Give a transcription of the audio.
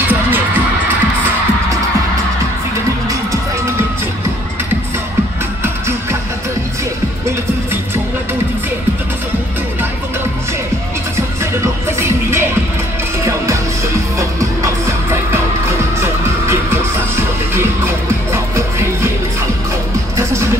转眼，新的命运就在你眼前，就看淡这一切，为了自己从来不停歇，这不是无辜来风的不屑，一直沉睡的龙在心里面。飘扬随风，翱翔在高空中，烟火闪烁的夜空，划破黑夜的长空。台上是。